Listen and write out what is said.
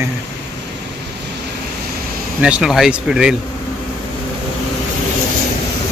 National high speed rail.